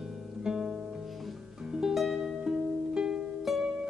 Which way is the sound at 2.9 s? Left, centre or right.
Centre.